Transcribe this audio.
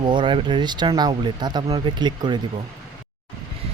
Register নাও বুলি, তাত আপোনালোকে click কৰি দিব।